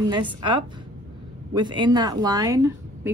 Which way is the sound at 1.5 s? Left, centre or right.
Centre.